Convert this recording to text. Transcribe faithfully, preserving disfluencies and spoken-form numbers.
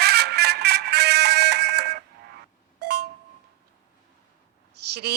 Shri.